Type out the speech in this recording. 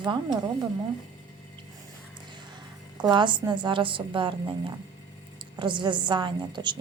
З вами робимо класне зараз обернення, розв'язання, точніше.